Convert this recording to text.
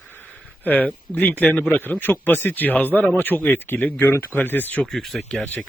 Linklerini bırakırım. Çok basit cihazlar ama çok etkili. Görüntü kalitesi çok yüksek gerçekten.